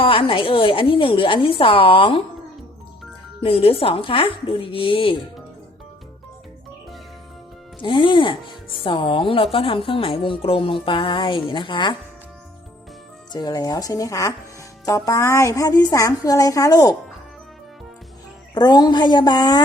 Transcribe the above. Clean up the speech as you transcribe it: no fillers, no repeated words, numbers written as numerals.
อันไหนเอ่ย อันที่หนึ่งหรืออันที่สอง หนึ่งหรือสองคะ ดูดีๆ สองเราก็ทำเครื่องหมายวงกลมลงไปนะคะ เจอแล้วใช่ไหมคะ ต่อไปภาพที่สามคืออะไรคะลูก โรงพยาบา